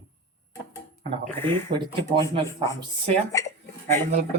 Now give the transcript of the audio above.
കണ്ടോ, അടി പിടിച്ച് പോയെന്നൊരു സംശയം നിലനിൽക്കുന്ന.